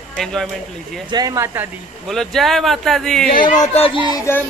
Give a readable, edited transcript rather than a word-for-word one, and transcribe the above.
Enjoyment लीजिए। जय माता दी। बोलो जय माता दी। जय माता जी, जय।